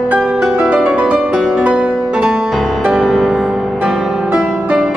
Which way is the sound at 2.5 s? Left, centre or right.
Centre.